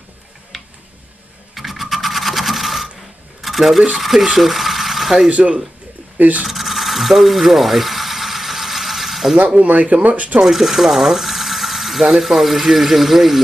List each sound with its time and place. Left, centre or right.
1.5 s sewing machine: centre
3.4 s speech: centre
6.1 s speech: right
6.4 s mechanisms: centre
9.6 s speech: right
10.4 s speech: centre